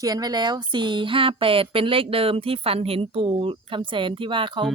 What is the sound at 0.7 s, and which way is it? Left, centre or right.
Speech, right.